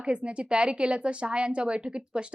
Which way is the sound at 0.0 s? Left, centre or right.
Right.